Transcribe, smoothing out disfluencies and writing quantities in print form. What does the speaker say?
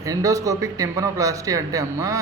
endoscopic టింపనోప్లాస్టీ అంటే అమ్మ,